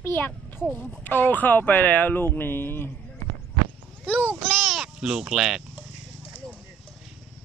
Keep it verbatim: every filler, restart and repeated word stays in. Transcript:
เปียกผม โอ้เข้าไปแล้วลูกนี้ ลูกแรก ลูกแรก